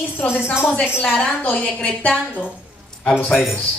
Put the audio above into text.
Ministros estamos declarando y decretando a los aires.